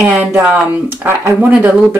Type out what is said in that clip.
And I wanted a little bit